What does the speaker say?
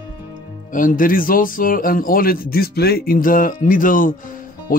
And there is also an OLED display in the middle.